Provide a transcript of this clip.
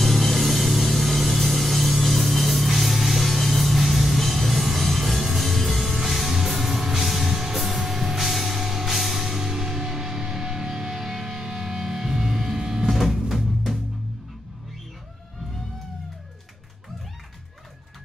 (no speech)